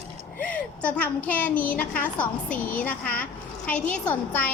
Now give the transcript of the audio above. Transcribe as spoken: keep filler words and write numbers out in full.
จะทำแค่นี้นะคะสองสีนะคะ ใครที่สนใจ